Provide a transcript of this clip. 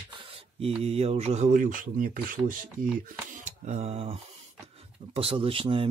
И я уже говорил, что мне пришлось и посадочное.